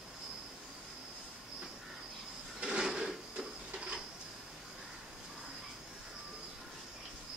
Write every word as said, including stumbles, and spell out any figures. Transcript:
(no speech)